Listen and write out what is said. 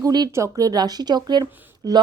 গুলির চক্রের রাশিচক্রের।